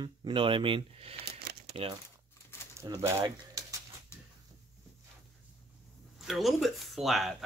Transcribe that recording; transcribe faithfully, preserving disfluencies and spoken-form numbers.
You know what I mean? You know, in the bag. They're a little bit flat.